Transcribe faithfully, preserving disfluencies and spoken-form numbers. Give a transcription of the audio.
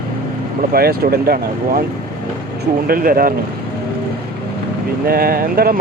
നമ്മളെ പഴയ സ്റ്റുഡന്റാണ്. അപ്പോൾ ഓൻ ചൂണ്ടൽ തരാറുണ്ട്. പിന്നെ എന്താണ്?